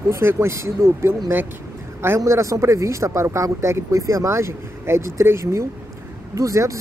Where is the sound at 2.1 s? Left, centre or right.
Right.